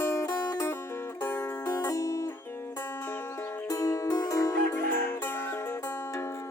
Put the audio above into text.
(no speech)